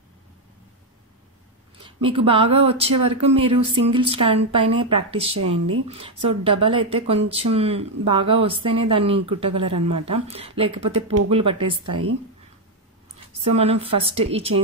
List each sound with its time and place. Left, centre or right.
2.0 s speech: centre
13.4 s speech: centre